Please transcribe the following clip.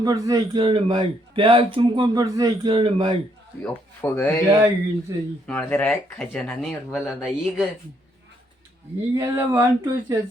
ಬರ್ತದೆ ಕೇಳಿ ಮಾಯಿ, ಬ್ಯಾಗ್ ತುಂಬ್ಕೊಂಡ್ ಬರ್ತದೆ ಕೇಳಿ ಮಾಯಿ. ಯಪ್ಪಗ. ಬ್ಯಾಗ್ ಇಂತದಿ. ನೋಡಿದ್ರೆ ಖಜಾನಾನೇ ಇರ್ಬಲ್ಲದ ಈಗ. ಈಗೆಲ್ಲ 1 2.